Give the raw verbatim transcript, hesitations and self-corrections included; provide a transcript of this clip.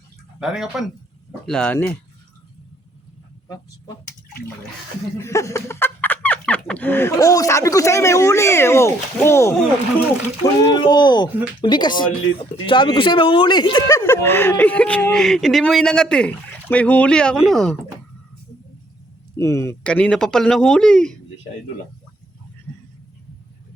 Nani nga pan? Lani. Oh, sabi ko sa'yo may huli. Oh, oh. Oh. Hindi kasi sabi ko sa'yo may huli. Hindi mo inangat eh. May huli ako no. Hmm, kanina pa pala nahuli. Hindi siya idol ah.